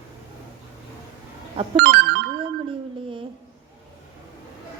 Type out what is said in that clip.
அப்படியா? நம்பவே முடியவில்லையே.